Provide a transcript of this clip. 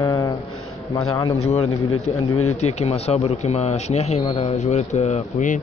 معناتها عندهم joueurs individualité كيما صابر وكيما شناحي، معناتها جوارات قويين.